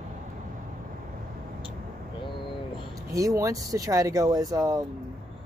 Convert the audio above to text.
He wants to try to go as.